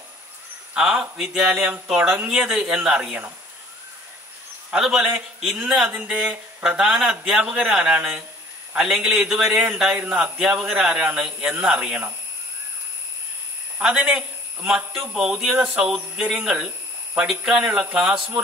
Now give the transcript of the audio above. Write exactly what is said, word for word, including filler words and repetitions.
ആ വിദ്യാലയം തുടങ്ങിയത് എന്നറിയണം. അതുപോലെ ഇന്ന് അതിന്റെ പ്രധാന അധ്യാപകരാരാണ്, അല്ലെങ്കിൽ ഇതുവരെ ഉണ്ടായിരുന്ന അധ്യാപകരാരാണ് എന്നറിയണം. അതിന് മറ്റു ഭൗതിക സൗകര്യങ്ങൾ, പഠിക്കാനുള്ള ക്ലാസ് മുറി.